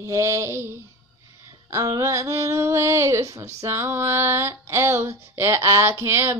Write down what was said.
Hey, I'm running away from someone else that I can't.